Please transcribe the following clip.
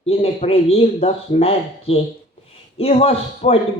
І не привів до смерті. І Господь.